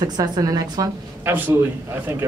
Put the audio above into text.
Success in the next one? Absolutely. I think.